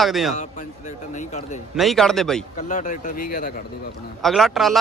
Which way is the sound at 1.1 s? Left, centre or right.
Left.